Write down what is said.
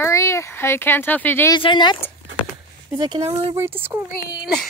I can't tell if it is or not because I cannot really read the screen.